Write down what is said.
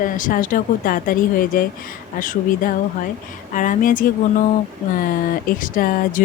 সাজটাও খুব তাড়াতাড়ি হয়ে যায় আর সুবিধাও হয়। আর আমি আজকে কোনো এক্সট্রা।